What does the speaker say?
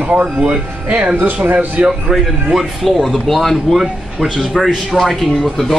Hardwood, and this one has the upgraded wood floor, the blonde wood, which is very striking with the dark.